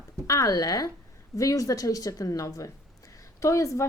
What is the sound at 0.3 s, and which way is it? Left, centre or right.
A woman's voice, left.